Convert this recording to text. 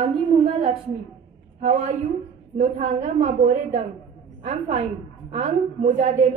Angi munga Lakshmi. How are you? No thanga mabore dang. I'm fine. Ang moja de.